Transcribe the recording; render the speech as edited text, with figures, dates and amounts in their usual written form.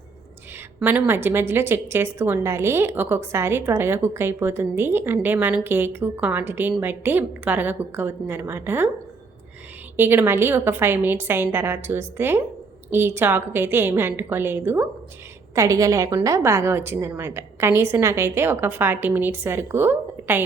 మనం మధ్య మధ్యలో చెక్ చేస్తూ ఉండాలి. ఒక్కొక్కసారి త్వరగా కుక్ అయిపోతుంది. అంటే మనం కేక్ క్వాంటిటీని బట్టి త్వరగా కుక్ అవుతుంది అనమాట. ఇక్కడ మళ్ళీ ఒక 5 మినిట్స్ అయిన తర్వాత చూస్తే ఈ చాకుకైతే ఏమీ అంటుకోలేదు, తడిగా లేకుండా బాగా వచ్చిందనమాట. కనీసం నాకైతే ఒక 40 మినిట్స్ వరకు టైం.